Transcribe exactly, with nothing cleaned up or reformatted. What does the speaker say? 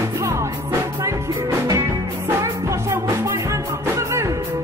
Tar instead of thank you. So posh I wash my hands after the loo.